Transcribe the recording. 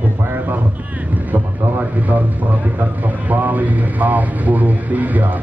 Meter. Sementara kita harus perhatikan kembali 63.